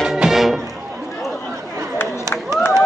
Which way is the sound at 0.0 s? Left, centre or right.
Centre.